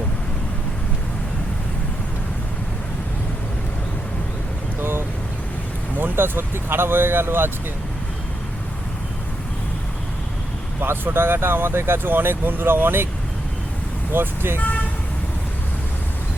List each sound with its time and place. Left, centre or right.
4.8 s vehicle: right
6.0 s speech: right
10.8 s speech: right
14.1 s speech: right